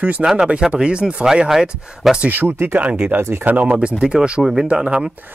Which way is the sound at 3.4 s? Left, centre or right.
Right.